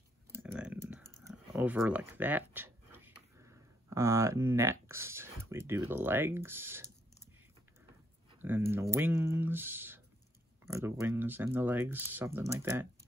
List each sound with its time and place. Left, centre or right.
0.3 s clicking: centre
1.2 s speech: centre
8.4 s speech: centre